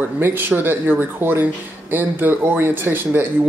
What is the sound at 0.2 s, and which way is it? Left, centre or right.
A man's voice, right.